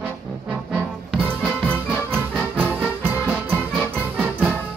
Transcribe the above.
(no speech)